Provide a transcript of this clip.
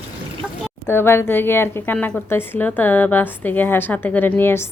তো বাড়িতে গিয়ে আর কি কান্না করতেছিল, তো বাস থেকে হ্যাঁ সাথে করে নিয়ে আসছে।